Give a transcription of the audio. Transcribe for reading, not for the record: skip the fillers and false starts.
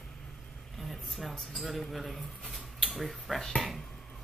And it smells really, really refreshing.